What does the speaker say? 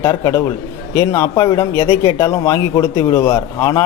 கடவுள். என் அப்பாவிடம் எதை கேட்டாலும் வாங்கி கொடுத்து விடுவார். ஆனால்.